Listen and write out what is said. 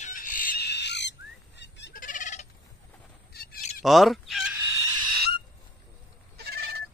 और?